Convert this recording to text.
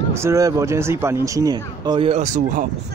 我是瑞博，今天是107年2月25号。